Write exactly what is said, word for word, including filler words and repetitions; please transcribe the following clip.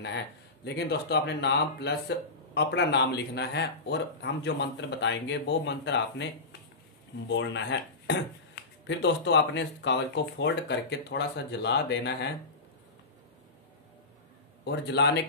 है। लेकिन दोस्तों आपने नाम प्लस अपना नाम लिखना है और हम जो मंत्र बताएंगे वो मंत्र आपने बोलना है। फिर दोस्तों आपने इस कागज को फोल्ड करके थोड़ा सा जला देना है और जलाने।